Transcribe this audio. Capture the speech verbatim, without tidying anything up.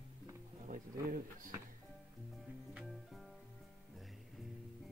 What I like to do is